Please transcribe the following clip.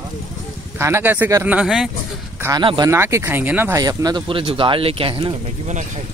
खाना कैसे करना है? खाना बना के खाएंगे ना भाई, अपना तो पूरा जुगाड़ लेके आए हैं ना। मैगी बना खाए।